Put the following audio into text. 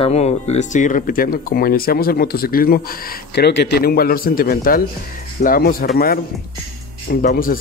Le estoy repitiendo, como iniciamos el motociclismo, creo que tiene un valor sentimental. La vamos a armar, vamos a